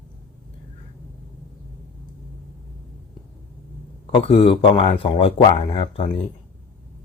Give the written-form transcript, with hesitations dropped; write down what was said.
ก็คือประมาณ 200 กว่านะครับ ตอนนี้